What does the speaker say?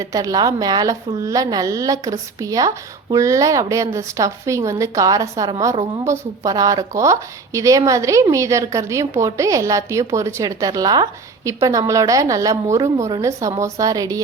எடுத்துடலாம். மேலே ஃபுல்லாக நல்லா கிறிஸ்பியாக, உள்ளே அப்படியே அந்த ஸ்டஃபிங் வந்து காரசாரமாக ரொம்ப சூப்பராக இருக்கும். இதே மாதிரி மீதம் இருக்கிறதையும் போட்டு எல்லாத்தையும் பொரிச்சு எடுத்துடலாம். இப்போ நம்மளோட நல்லா மொறு மொறுன்னு சமோசா ரெடி.